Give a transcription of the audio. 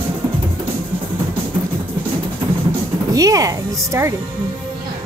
Yeah, you started.